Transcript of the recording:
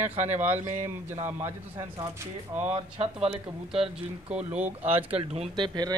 खानेवाल में जनाब माजिद हुसैन साहब के और छत वाले कबूतर जिनको लोग आजकल ढूंढते फिर रहे।